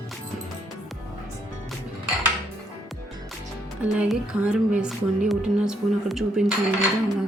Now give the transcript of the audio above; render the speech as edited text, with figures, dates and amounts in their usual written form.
అలాగే కారం వేసుకోండి, 1.5 స్పూన్ అక్కడ చూపించాను కదా అలా.